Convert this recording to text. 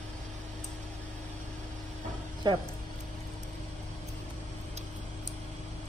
แซ่บ